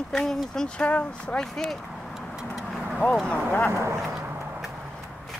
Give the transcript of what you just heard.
Things, them shelves like that. Oh my God.